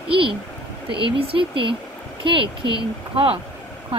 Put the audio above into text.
ઈ. તો એવી જ રીતે ખે, ખે, ખ. ખ.